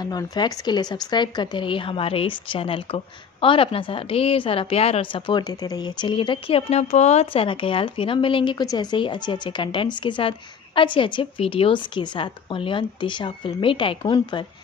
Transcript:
Non facts के लिए subscribe करते रहिए हमारे इस चैनल को और अपना ढेर सारा प्यार और सपोर्ट देते रहिए। चलिए रखिए अपना बहुत सारा ख्याल, फिर हम मिलेंगे कुछ ऐसे ही अच्छे अच्छे कंटेंट्स के साथ, अच्छे अच्छे वीडियोस के साथ, ओनली ऑन दिशा फिल्मी टाइकून पर।